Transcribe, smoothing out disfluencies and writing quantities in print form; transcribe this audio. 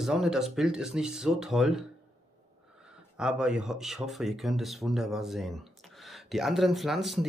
Sonne, das Bild ist nicht so toll, aber ich hoffe, ihr könnt es wunderbar sehen. Die anderen Pflanzen, die